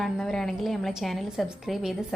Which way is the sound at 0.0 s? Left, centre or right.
Centre.